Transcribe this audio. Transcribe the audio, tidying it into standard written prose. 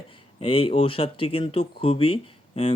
এই ঔষধটি কিন্তু খুবই।